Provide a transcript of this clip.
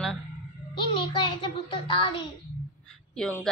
Ini kayak bentuk tali. Ya enggak.